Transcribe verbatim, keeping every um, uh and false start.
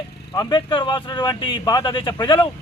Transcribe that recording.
అంబేద్కర్ వాసులైనటువంటి భారతదేశ ప్రజలు.